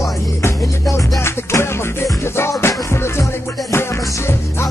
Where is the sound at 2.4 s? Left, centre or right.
Left.